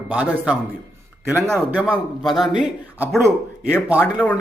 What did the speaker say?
బాధ ఇస్తూ ఉంది. తెలంగాణ ఉద్యమ పదాన్ని అప్పుడు ఏ పార్టీలో ఉండి.